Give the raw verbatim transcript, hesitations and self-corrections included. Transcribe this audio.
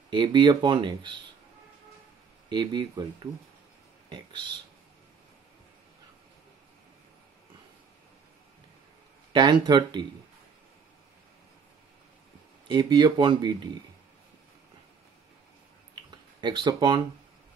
A B upon X, A B equal to X. Tan thirty, A B upon B D, X upon.